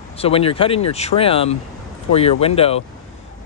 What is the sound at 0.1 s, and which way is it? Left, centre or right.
Speech, centre.